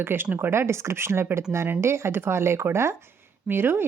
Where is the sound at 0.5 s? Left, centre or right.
Right.